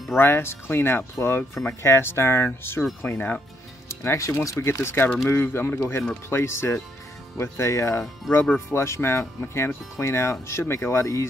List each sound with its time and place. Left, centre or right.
0.2 s speech: left